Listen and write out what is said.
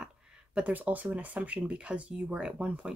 But there's also an assumption because you were at one point